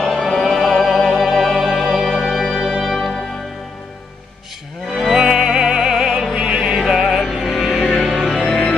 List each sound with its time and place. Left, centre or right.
0.0 s music: centre
2.3 s organ: centre
2.8 s music: centre
4.9 s music: centre
6.3 s music: right
6.8 s music: centre